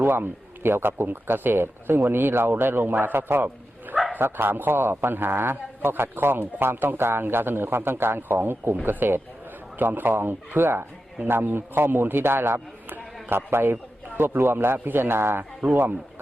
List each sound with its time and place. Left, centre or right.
0.0 s a man's voice: right